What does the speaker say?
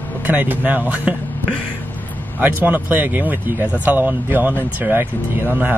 What can I do now? I just want to play a game with you guys. That's all I want to do. I want to interact with you. I don't know how.